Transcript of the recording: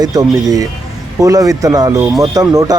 9 పూల విత్తనాలు మొత్తం నూట.